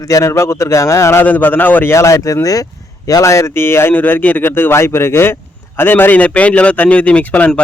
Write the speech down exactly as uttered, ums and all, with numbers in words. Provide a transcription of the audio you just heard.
இரநூறுபா கொடுத்துருக்காங்க. ஆனால் அது வந்து பார்த்தோன்னா ஒரு ஏழாயிரத்துலேருந்து ஏழாயிரத்தி ஐநூறு வரைக்கும் இருக்கிறதுக்கு வாய்ப்பு இருக்குது. அதே மாதிரி இந்த பெயிண்டில் தண்ணி ஊற்றி மிக்ஸ் பண்ணலான்னு.